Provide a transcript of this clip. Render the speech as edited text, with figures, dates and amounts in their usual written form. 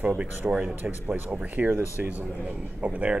Phobic story that takes place over here this season and then over there.